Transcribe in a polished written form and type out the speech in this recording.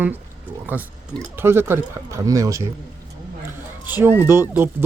약간 털 색깔이 밝네요, 쟤. 시용, 너.